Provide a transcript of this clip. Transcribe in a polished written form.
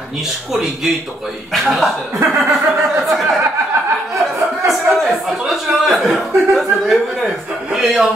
錦織ゲイとか言いましたよね。それは知らないです。あ、それは知らないですよ。なんですか、AV ないですか？いやいや。